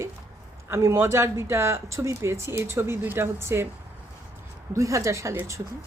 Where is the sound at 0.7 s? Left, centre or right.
Right.